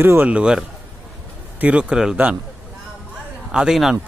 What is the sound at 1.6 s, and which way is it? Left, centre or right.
Speech, centre.